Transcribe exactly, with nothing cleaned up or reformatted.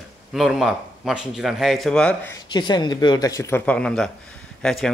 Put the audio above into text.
Normal maşın girən həyəti var. Keçən indi böyürdəki torpaqla da həyət yanı.